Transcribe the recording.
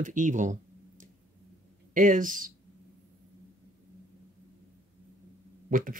Of evil is, with the